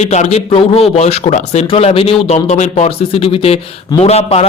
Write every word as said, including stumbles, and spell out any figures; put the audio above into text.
Target প্রৌঢ় ও বয়স্করা। Central avenue, দমদমের পর সিসিটিভিতে মোড়া পাড়া।